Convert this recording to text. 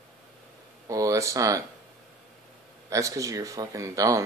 Well, that's not... That's because you're fucking dumb.